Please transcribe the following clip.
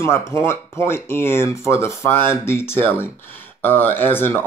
My point end for the fine detailing, as in the